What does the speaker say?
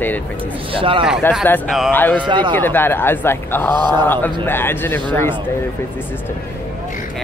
Dated Princey sister. Shut up. That's. No. I was thinking Shut up. about it. I was like, oh, Shut up, imagine if Reese Shut up. dated Princey sister.